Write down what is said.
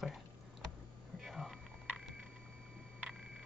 There we go.